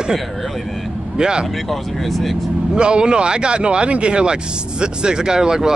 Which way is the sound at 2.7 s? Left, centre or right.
Right.